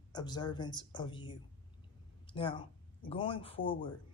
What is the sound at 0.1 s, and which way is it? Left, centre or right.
Speech, centre.